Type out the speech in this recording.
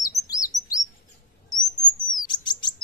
(no speech)